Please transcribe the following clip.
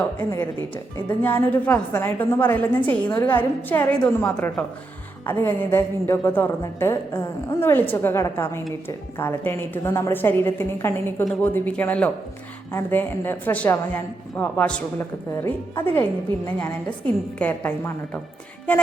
എന്ന് കരുതിയിട്ട്. ഇത് ഞാനൊരു പ്രഹസനമായിട്ടൊന്നും പറയില്ല, ഞാൻ ചെയ്യുന്ന ഒരു കാര്യം ഷെയർ ചെയ്തൊന്ന് മാത്രം കേട്ടോ. അത് കഴിഞ്ഞിട്ട് വിൻഡോ ഒക്കെ തുറന്നിട്ട് ഒന്ന് വെളിച്ചമൊക്കെ കടക്കാൻ വേണ്ടിയിട്ട്, കാലത്ത് എണീറ്റുന്ന നമ്മുടെ ശരീരത്തിനെയും കണ്ണിനൊക്കെ ഒന്ന് ബോധിപ്പിക്കണമല്ലോ. അങ്ങനെ എന്റെ ഫ്രഷ് ആവാൻ ഞാൻ വാഷ്റൂമിലൊക്കെ കയറി. അത് കഴിഞ്ഞ് പിന്നെ ഞാൻ എന്റെ സ്കിൻ കെയർ ടൈമാണ് കേട്ടോ. ഞാൻ.